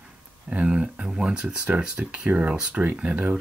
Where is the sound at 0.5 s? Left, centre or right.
Right.